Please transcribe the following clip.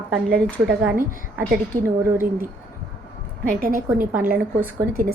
పండ్లను చూడగానే అతడికి నోరూరింది. వెంటనే కొన్ని పండ్లను కోసుకొని తిన.